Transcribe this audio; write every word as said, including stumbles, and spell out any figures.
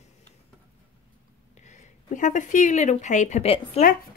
We have a few little paper bits left.